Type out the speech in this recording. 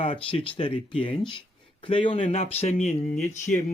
3, 4, 5, klejone naprzemiennie, ciemne.